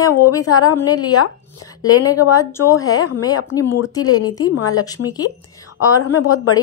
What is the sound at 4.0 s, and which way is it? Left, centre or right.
Speech, left.